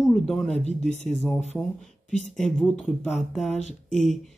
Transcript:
Dans la vie de ses enfants puisse être votre partage et